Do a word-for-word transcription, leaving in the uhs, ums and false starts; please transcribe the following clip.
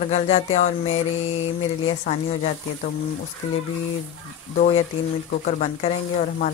गल जाते हैं और मेरी मेरे लिए आसानी हो जाती है। तो उसके लिए भी दो या तीन मिनट कुकर बंद करेंगे और हमारा।